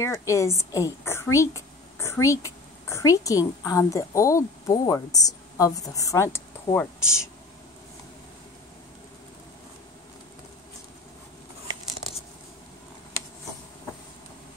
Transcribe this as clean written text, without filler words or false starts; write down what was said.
There is a creak, creak, creaking on the old boards of the front porch.